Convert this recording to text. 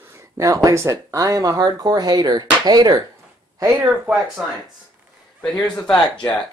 Now, like I said, I am a hardcore hater of quack science. But here's the fact, Jack.